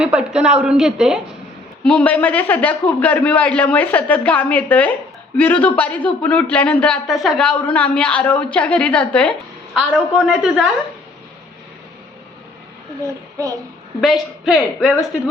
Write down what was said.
मी पटकन आवरून घेते. मुंबईमध्ये सध्या खूप गरमी वाढल्यामुळे सतत घाम येतोय. विरू दुपारी झोपून उठल्यानंतर आता सगळं आवरून आम्ही आरवच्या घरी जातोय. आरव कोण आहे तुझा? Best friend. व्यवस्थित.